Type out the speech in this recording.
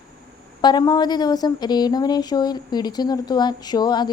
പരമാവധി ദിവസം രേണുവിനെ ഷോയിൽ പിടിച്ചു നിർത്തുവാൻ ഷോ.